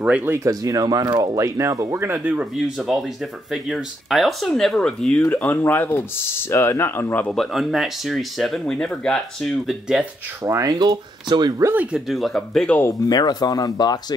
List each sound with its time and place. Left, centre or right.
0.4 s speech: right
1.3 s speech: right
2.0 s speech: right
2.5 s speech: centre
5.3 s speech: left
7.2 s speech: centre
9.7 s speech: centre
10.4 s speech: right
10.8 s speech: right
11.7 s speech: centre
12.1 s speech: centre
13.1 s speech: left